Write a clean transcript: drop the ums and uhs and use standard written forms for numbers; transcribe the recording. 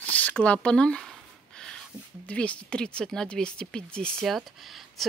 С клапаном 230 на 250.